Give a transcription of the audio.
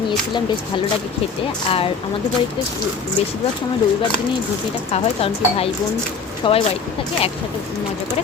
নিয়েছিলাম, বেশ ভালো লাগে খেতে। আর আমাদের বাড়িতে বেশিরভাগ সময় রবিবার দিনই ঘুগনিটা খাওয়া হয়, কারণ কি ভাই বোন সবাই বাড়িতে থাকে, একসাথে মজা করে।